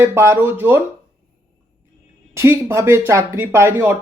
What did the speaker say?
12 জন ঠিকভাবে চাকরি পায়নি।